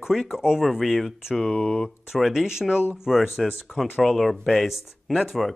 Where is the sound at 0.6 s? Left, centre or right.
Centre.